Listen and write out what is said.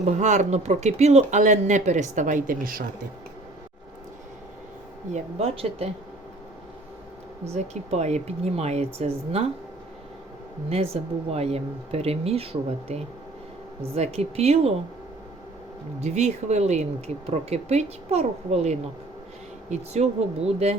Гарно прокипіло, але не переставайте мішати. Як бачите, закипає, піднімається з дна. Не забуваємо перемішувати. Закипіло, 2 хвилинки прокипить, пару хвилинок. І цього буде.